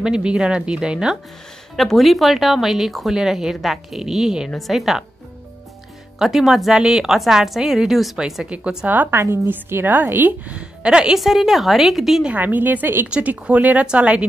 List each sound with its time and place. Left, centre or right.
0.0 s speech: centre
1.8 s speech: centre
6.1 s speech: centre
8.5 s a woman's voice: right
9.3 s a woman's voice: right
10.5 s a woman's voice: centre
11.1 s speech: centre
12.3 s a woman's voice: right